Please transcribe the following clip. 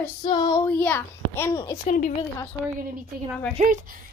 So yeah, and it's gonna be really hot, so we're gonna be taking off our shirts.